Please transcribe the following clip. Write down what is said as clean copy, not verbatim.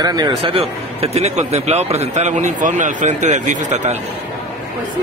Aniversario, ¿se tiene contemplado presentar algún informe al frente del DIF estatal? Pues sí.